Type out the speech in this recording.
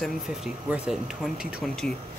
750, worth it in 2020.